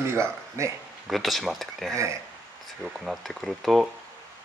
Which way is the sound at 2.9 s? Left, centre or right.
Centre.